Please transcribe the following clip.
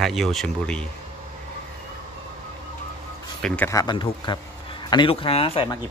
โยชลบุรี เป็นกระทะบรรทุกครับ อันนี้ลูกค้าใส่มากี่